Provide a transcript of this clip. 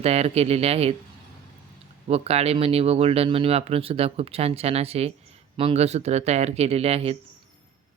तयार केलेले आहेत व काळे मणी व गोल्डन मणी वापरूनसुद्धा खूप छान छान असे मंगळसूत्र तयार केलेले आहेत.